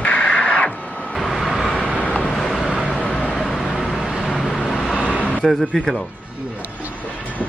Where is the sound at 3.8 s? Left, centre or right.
Centre.